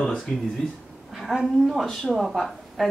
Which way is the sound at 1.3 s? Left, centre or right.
Centre.